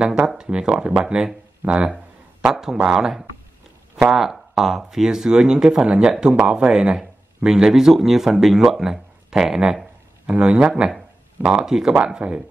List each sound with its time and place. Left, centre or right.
0.4 s speech: centre
10.2 s speech: right
10.7 s speech: centre
11.9 s speech: right